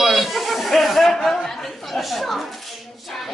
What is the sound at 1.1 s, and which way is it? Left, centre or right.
A man's voice, centre.